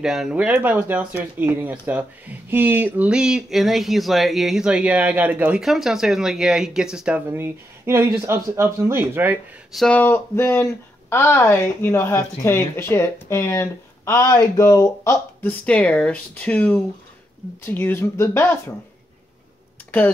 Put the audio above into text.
Down where everybody was downstairs eating and stuff. He leave and then he's like, yeah, I gotta go. He comes downstairs and like, yeah, he gets his stuff and he just ups and leaves, right? So then I have to take a shit and I go up the stairs to use the bathroom. Because